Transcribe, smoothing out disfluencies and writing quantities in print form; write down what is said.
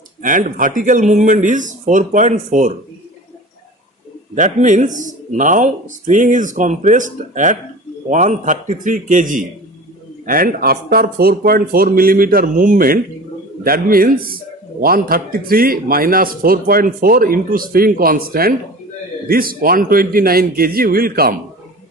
And vertical movement is 4.4. That means now spring is compressed at 133 kg, and after 4.4 millimeter movement, that means 133 minus 4.4 into spring constant, this 129 kg will come.